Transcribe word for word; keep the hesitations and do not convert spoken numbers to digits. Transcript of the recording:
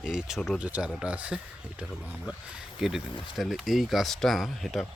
এই ছোট যে চারাটা আছে এটা হলো আমরা কেটে দেবো। তাহলে এই গাছটা এটা।